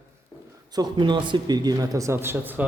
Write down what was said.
Çox münasib bir qiymətə satışa çıxarılıb.